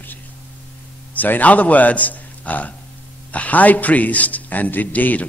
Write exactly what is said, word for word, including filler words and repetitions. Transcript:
So in other words, uh, the high priest, and indeed, of